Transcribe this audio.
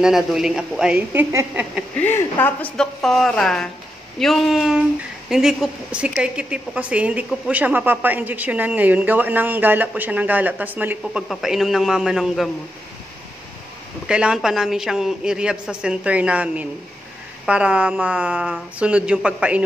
Na naduling ako ay. Tapos doktora, yung hindi ko si kay Kitty po kasi hindi ko po siya mapapa-injectionan ngayon. Gawa ng gala po siya ng gala. Tapos mali po pagpapainom ng mama ng gamot. Kailangan pa namin siyang i-rehab sa center namin para masunod yung pagpainom.